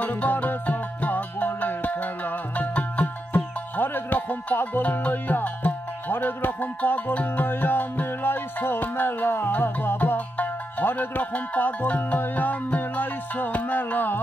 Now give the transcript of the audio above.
দরবারে সব পাগলের খেলা। হরেক রকম পাগল লইয়া, হরেক রকম পাগল লইয়া মেলাইছো মেলা বাবা, হরেক রকম পাগল লইয়া মেলাইছো মেলা।